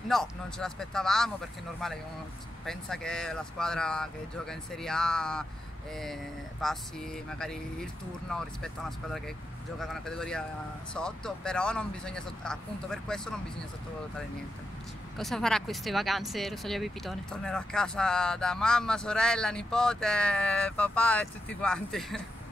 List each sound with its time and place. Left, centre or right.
0.1 s speech: centre
2.6 s speech: centre
6.6 s speech: centre
9.8 s speech: centre
15.1 s speech: centre